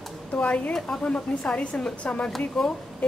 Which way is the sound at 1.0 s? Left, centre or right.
Left.